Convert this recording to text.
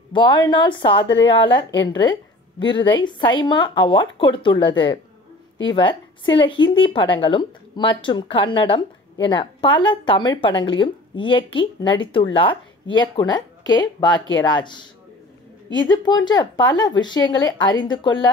வாழ்நாள் சாதனையாளர் என்று விருதை சைமா அவார்ட் கொடுத்துள்ளது. இவர் சில ஹிந்தி படங்களும் மற்றும் கன்னடம் என பல தமிழ் படங்களையும் இயக்கி நடித்துள்ளார் இயக்குனர் கே பாக்யராஜ். இது போன்ற பல விஷயங்களை அறிந்து கொள்ள.